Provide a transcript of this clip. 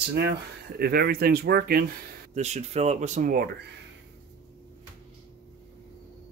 So now, if everything's working, this should fill up with some water.